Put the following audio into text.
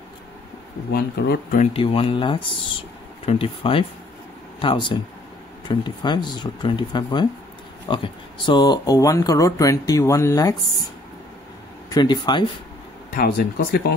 1 crore 21 lakhs 25,000, 25 0 25 भयो। Okay, so 1 crore 21 lakhs 25,000 कसले पाउँछ?